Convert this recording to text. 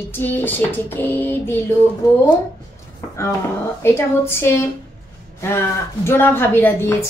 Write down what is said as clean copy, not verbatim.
সেটিকেই দিল গো। এটা হচ্ছে ডোনা ভাবিরা দিয়েছে।